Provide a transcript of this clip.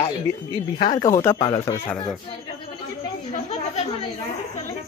ये बिहार का होता पागल सब सारा सब।